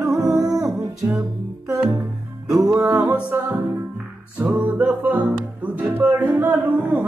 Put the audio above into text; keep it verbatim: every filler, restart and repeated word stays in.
लूं, जब तक दुआओं सा सौ दफा तुझे पढ़ न लूं।